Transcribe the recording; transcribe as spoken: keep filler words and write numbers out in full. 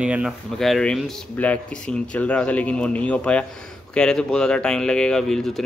नहीं करना। बगैर रिम्स ब्लैक की सीन चल रहा था, लेकिन वो नहीं हो पाया। कह रहे थे बहुत ज़्यादा टाइम लगेगा, व्हील्स उतरे।